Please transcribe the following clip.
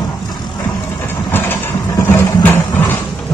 (no speech)